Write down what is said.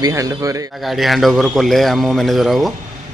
ଗାଡ଼ି hand over କଲେ ଆମ ମ୍ୟାନେଜର ବାବୁ।